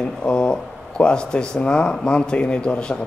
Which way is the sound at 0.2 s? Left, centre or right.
Centre.